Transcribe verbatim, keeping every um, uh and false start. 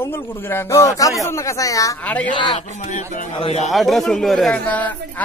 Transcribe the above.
பொங்கல் கொடுக்குறாங்க. அவர் ஆர்டரா சொல்லுவாரு.